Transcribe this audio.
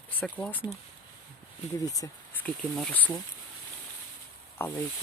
Все класно. Дивіться, скільки наросло. Але які